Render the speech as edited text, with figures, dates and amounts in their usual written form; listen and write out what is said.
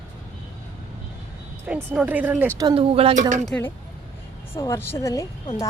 Friends ನೋಡ್ರಿ, ಇದರಲ್ಲಿ ಎಷ್ಟೊಂದು ಹೂಗಳಾಗಿದಾವೆ ಅಂಥೇಳಿ. ಸೊ ವರ್ಷದಲ್ಲಿ ಒಂದು.